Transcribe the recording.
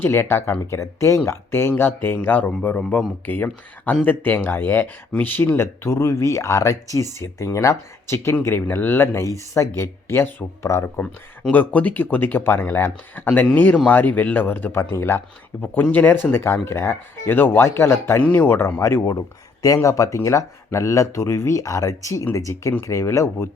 லேட்டாக காமிக்கிறேன். தேங்காய் தேங்காய் தேங்காய் ரொம்ப ரொம்ப முக்கியம். அந்த தேங்காயை மிஷினில் துருவி அரைச்சி சேர்த்திங்கன்னா சிக்கன் கிரேவி நல்லா நைஸாக கெட்டியாக சூப்பராக இருக்கும். உங்கள் கொதிக்க கொதிக்க பாருங்களேன், அந்த நீர் மாதிரி வெளில வருது பார்த்தீங்களா? இப்போ கொஞ்ச நேரம் சேர்ந்து காமிக்கிறேன், ஏதோ வாய்க்காலில் தண்ணி ஓடுற மாதிரி ஓடும். தேங்காய் பார்த்தீங்களா, நல்லா துருவி அரைச்சி இந்த சிக்கன் கிரேவியில் ஊற்றி.